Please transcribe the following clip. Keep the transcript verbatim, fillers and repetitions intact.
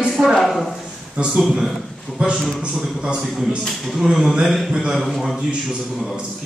Міську раду. Наступне. По-перше, воно пройшло депутатській комісії. По-друге, воно не відповідає вимогам діючого законодавства.